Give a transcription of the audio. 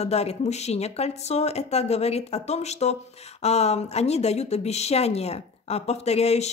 Дарит мужчине кольцо, это говорит о том, что они дают обещание, повторяющие.